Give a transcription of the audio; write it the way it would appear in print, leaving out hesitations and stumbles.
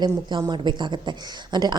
ಮುಖ ಮಾಡಬೇಕಾಗತ್ತೆ. ಅಂದರೆ.